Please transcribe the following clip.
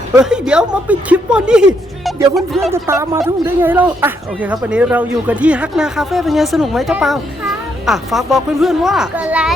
เฮ้ย เดี๋ยวมาปิดคลิปก่อนดิ เดี๋ยวเพื่อนๆจะตามมาถูกได้ไงเราอ่ะโอเคครับวันนี้เราอยู่กันที่ฮักนาคาเฟ่เป็นไงสนุกไหมเจ้าเปา อ่ะฝากบอกเพื่อนๆว่า กดไล